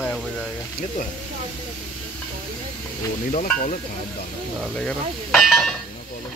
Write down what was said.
हो जाएगा। ये तो है, वो नहीं डाला कॉलर, हाँ डाला। डालेगा ना। बिना कॉलर।